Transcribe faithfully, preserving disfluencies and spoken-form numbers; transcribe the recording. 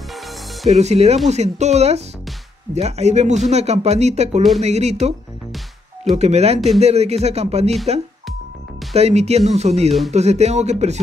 Pero si le damos en todas, ya ahí vemos una campanita color negrito, lo que me da a entender de que esa campanita está emitiendo un sonido. Entonces tengo que presionar.